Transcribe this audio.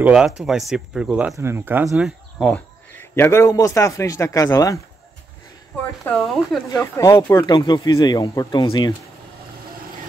Pergolato, vai ser pro pergolato, né, no caso, né? Ó. E agora eu vou mostrar a frente da casa lá. Portão que eles fez. Ó o portão que eu fiz aí, ó, um portãozinho.